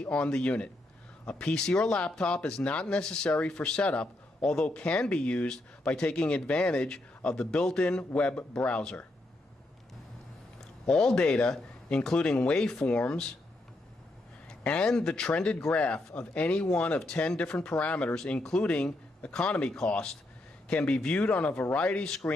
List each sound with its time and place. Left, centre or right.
0.0 s speech: centre
10.9 s speech: centre
11.1 s speech: centre
14.5 s speech: centre